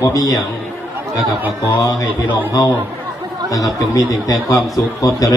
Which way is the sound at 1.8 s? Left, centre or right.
Left.